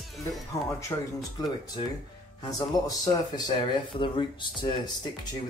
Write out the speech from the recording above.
The little part I've chosen to glue it to has a lot of surface area for the roots to stick to.